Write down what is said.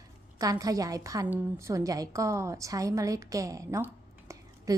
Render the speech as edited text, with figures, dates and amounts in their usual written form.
การขยายพันธุ์ส่วนใหญ่ก็ใช้เมล็ดแก่เนาะ หรื